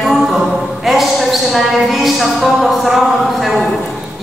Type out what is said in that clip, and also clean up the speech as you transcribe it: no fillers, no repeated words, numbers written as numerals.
Τούτο έσπευσε να ανεβεί σε αυτόν τον θρόνο του Θεού.